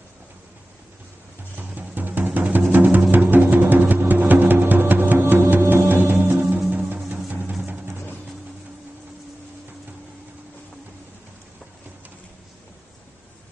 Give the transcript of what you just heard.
(no speech)